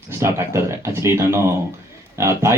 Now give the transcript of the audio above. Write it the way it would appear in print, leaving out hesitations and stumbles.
Start ಆಗ್ತಾ ಇದ್ದಾರೆ. Actually ನಾನು ತಾಯಿ.